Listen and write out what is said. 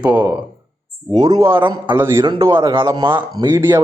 இப்போது ஒரு வாரம் அல்லது 2 வார காலமாக மீடியா.